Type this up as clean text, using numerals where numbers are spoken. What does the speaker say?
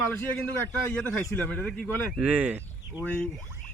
Malaysia কিন্তু একটা ইয়েতে খাইছিলাম, এটাতে কি বলে জি ওই।